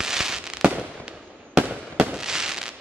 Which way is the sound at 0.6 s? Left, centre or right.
Right.